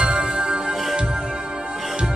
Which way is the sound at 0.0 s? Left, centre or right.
Right.